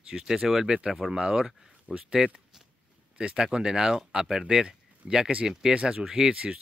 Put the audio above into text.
Si usted se vuelve transformador, usted está condenado a perder, ya que si empieza a surgir, si